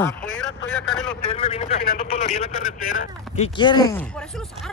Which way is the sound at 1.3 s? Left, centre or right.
Left.